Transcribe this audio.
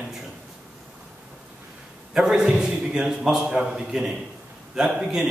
Tension. Everything she begins must have a beginning. That beginning.